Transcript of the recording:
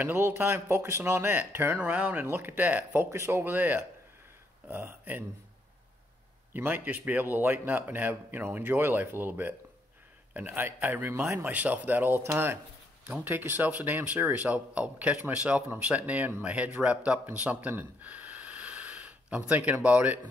A little time focusing on that. Turn around and look at that. Focus over there. And you might just be able to lighten up and have, you know, enjoy life a little bit. And I remind myself of that all the time. Don't take yourself so damn serious. I'll catch myself and I'm sitting there and my head's wrapped up in something and I'm thinking about it.